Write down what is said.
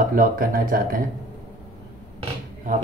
आप लॉक करना चाहते हैं। आप।